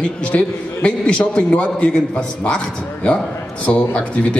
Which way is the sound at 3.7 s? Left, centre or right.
Left.